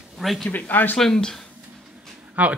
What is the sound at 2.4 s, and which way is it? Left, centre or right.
Speech, right.